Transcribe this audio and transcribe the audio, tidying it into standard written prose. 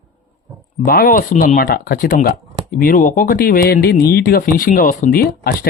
బాగా వస్తుందన్నమాట. ఖచ్చితంగా మీరు ఒక్కొక్కటి వేయండి, నీట్గా ఫినిషింగ్గా వస్తుంది. ఆ.